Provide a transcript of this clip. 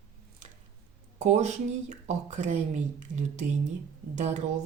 Кожній окремій людині даровано.